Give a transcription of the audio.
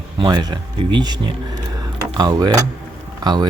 Майже вічні, але.